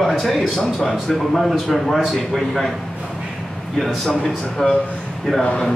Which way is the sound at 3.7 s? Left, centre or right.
Centre.